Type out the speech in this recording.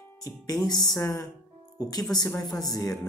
Que pensa o que você vai fazer.